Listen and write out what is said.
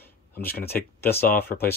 I'm just going to take this off, replace